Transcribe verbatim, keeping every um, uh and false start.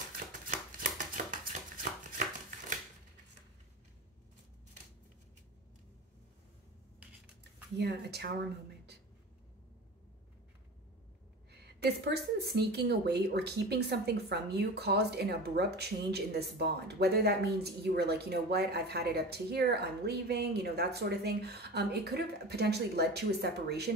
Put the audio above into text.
Yeah, a tower moment. This person sneaking away or keeping something from you caused an abrupt change in this bond. Whether that means you were like, you know what, I've had it up to here, I'm leaving, you know, that sort of thing. Um, it could have potentially led to a separation.